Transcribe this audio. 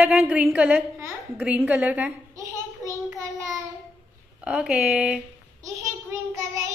कहाँ green colour? Green colour कहाँ है? ये है green colour. Okay. ये है ग्रीन कलर।